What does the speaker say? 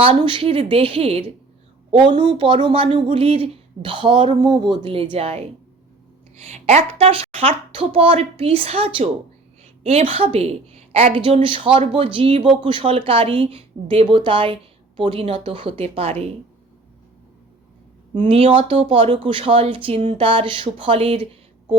মানুষের দেহের অণুপরমাণুগুলির ধর্ম বদলে যায়। একটা স্বার্থপর পিশাচও এভাবে একজন সর্বজীবকুশলকারী দেবতায় পরিণত হতে পারে। নিয়ত পরকুশল চিন্তার সুফলের।